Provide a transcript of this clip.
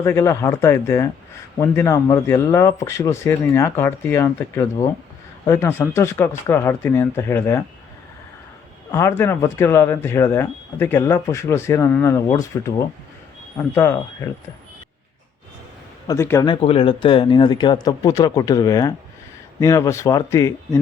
ಮರದಾಗೆಲ್ಲ ಹಾಡ್ತಾ ಇದ್ದೆ. ಒಂದಿನ ಆ ಮರದ ಎಲ್ಲ ಪಕ್ಷಿಗಳು ಸೇರಿ ನೀನು ಯಾಕೆ ಹಾಡ್ತೀಯಾ ಅಂತ ಕೇಳಿದ್ವು. ಅದಕ್ಕೆ ನಾನು ಸಂತೋಷಕ್ಕೋಸ್ಕರ ಹಾಡ್ತೀನಿ ಅಂತ ಹೇಳಿದೆ. ಹಾಡದೆ ನಾನು ಬದುಕಿರಲಾರೆ ಅಂತ ಹೇಳಿದೆ. ಅದಕ್ಕೆ ಎಲ್ಲ ಪಕ್ಷಿಗಳು ಸೇರಿ ನನ್ನನ್ನು ಓಡಿಸ್ಬಿಟ್ವು ಅಂತ ಹೇಳುತ್ತೆ. ಅದಕ್ಕೆ ಎರಡನೇ ಕೋಗಿಲೆ ಹೇಳುತ್ತೆ, ನೀನು ಅದಕ್ಕೆಲ್ಲ ತಪ್ಪು ಉತ್ತರ ಕೊಟ್ಟಿರುವೆ, ನೀನೊಬ್ಬ ಸ್ವಾರ್ಥಿ.